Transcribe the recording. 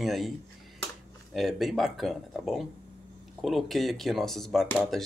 Aí, é bem bacana, tá bom? Coloquei aqui as nossas batatas.